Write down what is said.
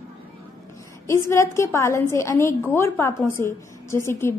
इस व्रत के पालन से अनेक घोर पापों से, जैसे कि